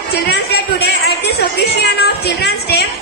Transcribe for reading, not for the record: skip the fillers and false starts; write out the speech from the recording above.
Children's Day today. At this occasion of Children's Day,